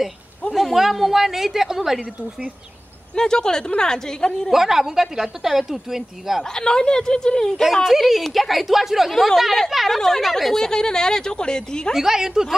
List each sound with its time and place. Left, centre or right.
0.5 s a sound: centre
0.7 s a woman's voice: centre
3.2 s speech: centre
4.5 s a woman's voice: centre
6.5 s speech: centre
7.8 s a woman's voice: centre
9.9 s speech: centre
11.9 s a woman's voice: centre